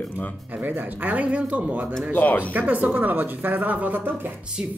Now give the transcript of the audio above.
É verdade. Aí ela inventou moda, né, gente? Lógico. Porque a pessoa, quando ela volta de férias, ela volta tão criativa.